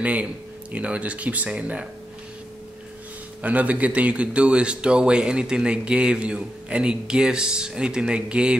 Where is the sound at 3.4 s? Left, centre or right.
Centre.